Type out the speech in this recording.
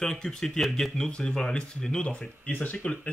Fais un kubectl get node, vous allez voir la liste des nodes en fait. Et sachez que le